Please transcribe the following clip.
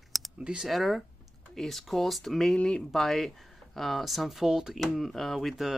This error is caused mainly by some fault with the